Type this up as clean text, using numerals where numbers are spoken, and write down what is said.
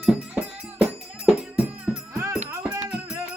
ఆవురేగలు వేరు.